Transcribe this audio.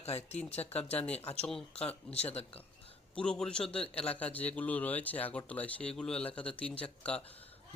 এলাকায় তিন চাকার যানে আচমকা নিষেধাজ্ঞা। পুর পরিষদের এলাকা যেগুলো রয়েছে আগরতলায়, সেইগুলো এলাকাতে তিন চাক্কা।